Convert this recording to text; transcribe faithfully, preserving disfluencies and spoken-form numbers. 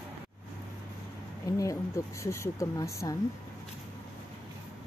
Ini untuk susu kemasan.